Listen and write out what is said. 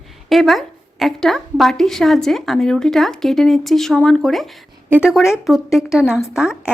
এবার একটা বাটির সাহায্যে আমি রুটিটা কেটে নিচ্ছি সমান করে। এতে করে প্রত্যেকটা নাস্তা